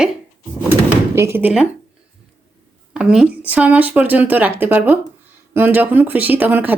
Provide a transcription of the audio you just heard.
রেখে দিলাম। আমি 6 মাস পর্যন্ত রাখতে পারবো এবং যখন খুশি তখন।